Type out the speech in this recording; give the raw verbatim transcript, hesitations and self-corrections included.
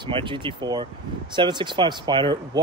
My G T four seven six five Spyder.